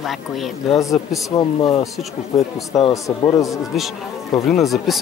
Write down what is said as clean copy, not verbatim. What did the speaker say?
Това, което. Да, аз записвам всичко, което става в събора. Виж, Павлина, записвам.